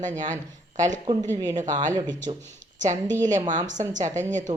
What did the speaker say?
ഞാൻ കൽക്കുണ്ടിൽ വീണു കാലൊടിച്ചു. ചന്തിയിലെ മാംസം ചതഞ്ഞ്.